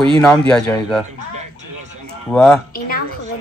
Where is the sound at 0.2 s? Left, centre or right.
Centre.